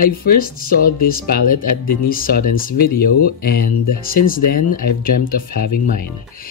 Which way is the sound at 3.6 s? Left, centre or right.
Left.